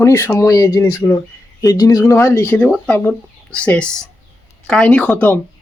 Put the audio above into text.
সময় এই জিনিসগুলো ভাই লিখে দেবো, তারপর শেষ, কাহিনী খতম।